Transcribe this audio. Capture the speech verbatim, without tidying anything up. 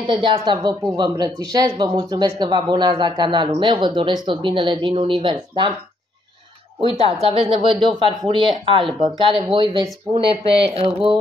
De asta vă pup, vă îmbrățișez, vă mulțumesc că vă abonați la canalul meu, vă doresc tot binele din univers, da? Uitați, aveți nevoie de o farfurie albă, care voi veți pune pe